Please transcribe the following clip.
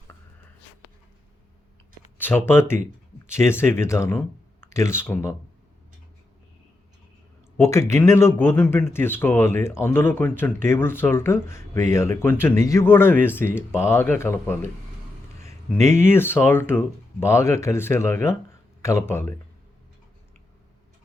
చపాతీ చేసే విధానం తెలుసుకుందాం. ఒక గిన్నెలో గోధుమ పిండి తీసుకోవాలి. అందులో కొంచెం టేబుల్ సాల్ట్ వేయాలి. కొంచెం నెయ్యి కూడా వేసి బాగా కలపాలి. నెయ్యి సాల్ట్ బాగా కలిసేలాగా కలపాలి.